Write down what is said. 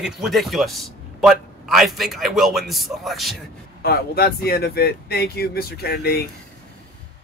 It's ridiculous. But I think I will win this election. All right, well, that's the end of it. Thank you, Mr. Kennedy.